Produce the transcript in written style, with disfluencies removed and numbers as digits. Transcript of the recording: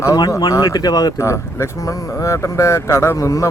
മണ്ണിട്ടിട്ട ഭാഗത്തില്ല. ലക്ഷ്മണേട്ടന്റെ കട നിന്ന.